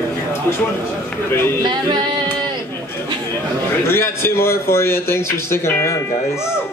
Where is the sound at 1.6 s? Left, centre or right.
Right.